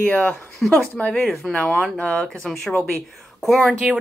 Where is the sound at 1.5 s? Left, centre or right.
Centre.